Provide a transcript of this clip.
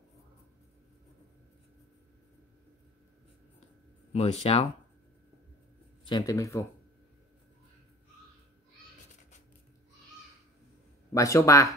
16 cm vuông. Bài số 3.